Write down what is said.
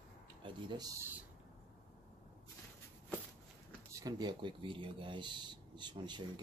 Adidas. It's gonna be a quick video, guys. Just want to show you.